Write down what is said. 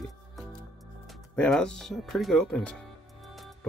But yeah, that was a pretty good openings.